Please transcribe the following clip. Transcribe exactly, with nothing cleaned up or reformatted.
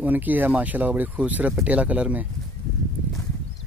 उनकी है माशाल्लाह, बड़ी खूबसूरत पटेला कलर में।